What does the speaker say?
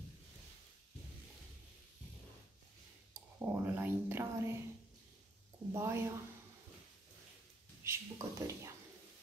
Holul la intrare, cu baia și bucătăria.